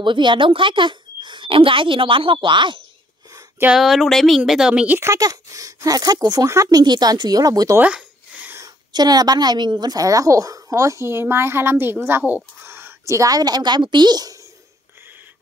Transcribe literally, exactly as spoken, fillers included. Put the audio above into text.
Bởi vì là đông khách à. Em gái thì nó bán hoa quả ấy. Trời ơi, lúc đấy mình bây giờ mình ít khách á. Khách của Phùng Hát mình thì toàn chủ yếu là buổi tối á. Cho nên là ban ngày mình vẫn phải ra hộ. Thôi thì mai hai mươi lăm thì cũng ra hộ chị gái với lại em gái một tí.